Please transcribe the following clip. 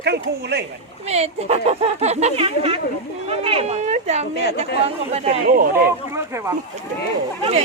ทั้งคู่เลยบัด แม่จ้า จำแม่เจะคล้าของก็บ่ได้ โลเด้ แม่